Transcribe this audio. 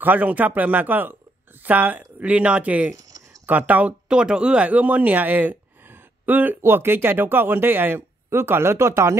Khó dùng sắp rồi mà có xa li nó chỉ có tao tua cho ư ư muốn nè ư ua cái chạy đâu có vấn đề ư có lỡ tua tao.